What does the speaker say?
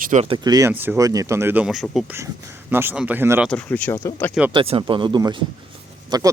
Четвертий клієнт сьогодні, то невідомо, що купиш. Наш нам та генератор включати. Так і в аптеці, напевно, думають. Так от.